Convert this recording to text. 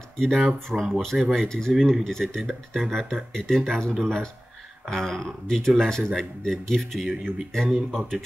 Either from whatever it is, even if it is a $10,000 digital license that they give to you, you'll be earning up to